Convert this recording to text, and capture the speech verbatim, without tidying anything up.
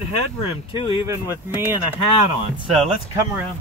Headroom too, even with me and a hat on. So let's come around.